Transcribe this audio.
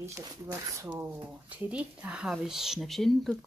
Gehe ich jetzt über zu Teddy. Da habe ich Schnäppchen.